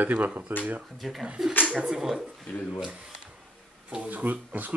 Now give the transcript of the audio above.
Tipo la cortesia. Dio cazzo, cazzo vuoi? Delle due. Scusa, ma scusa.